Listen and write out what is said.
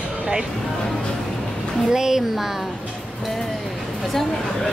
来。你累吗？对，好像。